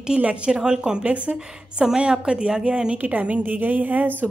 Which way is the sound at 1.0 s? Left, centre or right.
Right.